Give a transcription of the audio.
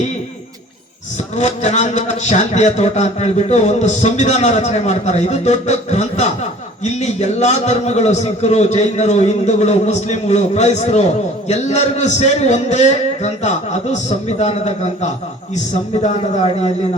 ಸರ್ವ ಜನಾಂಗದ ಶಾಂತಿಯ ತೋಟ ಅಂತ ಹೇಳ್ಬಿಟ್ಟು ಒಂದು ಸಂವಿಧಾನ ರಚನೆ ಮಾಡ್ತಾರೆ. ಇದು ದೊಡ್ಡ ಗ್ರಂಥ. ಇಲ್ಲಿ ಎಲ್ಲಾ ಧರ್ಮಗಳು, ಸಿಖ್ಖರು, ಜೈನರು, ಹಿಂದೂಗಳು, ಮುಸ್ಲಿಂಗಳು, ಕ್ರೈಸ್ತರು ಎಲ್ಲರಿಗೂ ಸೇರಿ ಒಂದೇ ಗ್ರಂಥ, ಅದು ಸಂವಿಧಾನದ ಗ್ರಂಥ. ಈ ಸಂವಿಧಾನದ ಅಡಿಯಲ್ಲಿ.